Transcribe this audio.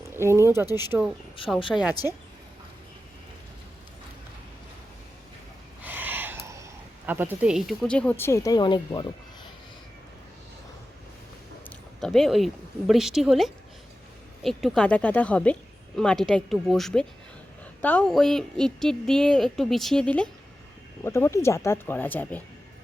এই নিয়েও যথেষ্ট সংশয় আছে। আপাতত এইটুকু যে হচ্ছে এটাই অনেক বড়। তবে ওই বৃষ্টি হলে একটু কাদা কাদা হবে, মাটিটা একটু বসবে, তাও ওই ইট টিট দিয়ে একটু বিছিয়ে দিলে মোটামুটি যাতায়াত করা যাবে।